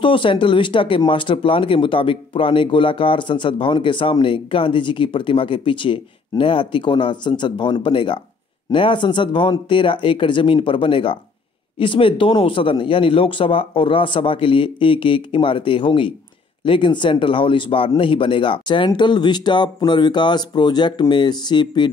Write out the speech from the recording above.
तो central Vista के master plan के मुताबिक पुराने गोलाकार संसद भवन के सामने गांधी जी की प्रतिमा के पीछे नया तिकोना संसद भवन बनेगा। नया संसद भवन 13 एकड़ जमीन पर बनेगा। इसमें दोनों सदन यानी लोकसभा और राज्यसभा के लिए एक एक इमारतें होंगी, लेकिन सेंट्रल हॉल इस बार नहीं बनेगा। सेंट्रल विस्टा पुनर्विकास प्रोजेक्ट में CPWD।